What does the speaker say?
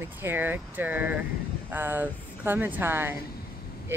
The character of Clementine.